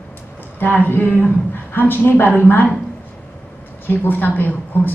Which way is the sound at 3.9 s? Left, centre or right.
Left.